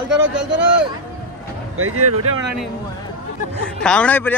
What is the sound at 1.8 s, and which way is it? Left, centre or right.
Speech, right.